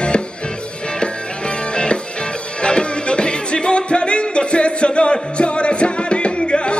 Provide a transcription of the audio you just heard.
아무도 듣지 못하는 곳에서 널 사랑하는가.